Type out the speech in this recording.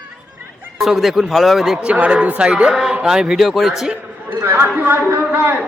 দর্শক দেখুন ভালোভাবে দেখছে মাঠের দু সাইডে, আমি ভিডিও করেছি।